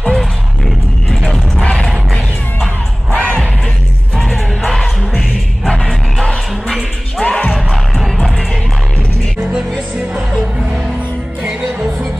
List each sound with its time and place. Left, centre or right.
0.0 s music: centre
1.6 s music: centre
3.1 s crowd: centre
4.1 s music: centre
7.5 s music: centre
9.5 s music: centre
11.4 s music: centre